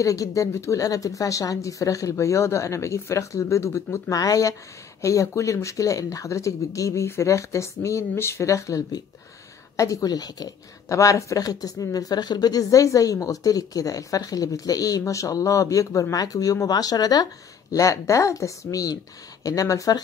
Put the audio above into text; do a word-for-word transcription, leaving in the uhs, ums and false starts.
جدا بتقول أنا بتنفعش عندي فراخ البياضه، أنا بجيب فراخ للبيض وبتموت معايا. هي كل المشكلة ان حضرتك بتجيبي فراخ تسمين مش فراخ للبيض، ادي كل الحكاية. طب اعرف فراخ التسمين من فراخ البيض إزاي؟ زي ما قلت لك كده، الفرخ اللي بتلاقيه ما شاء الله بيكبر معاكي ويومه بعشرة ده لا ده تسمين، إنما الفرخ.